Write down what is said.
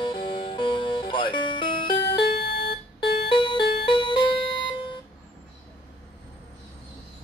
Bye.